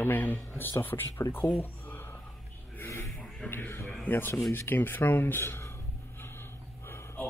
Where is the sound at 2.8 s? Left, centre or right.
Left.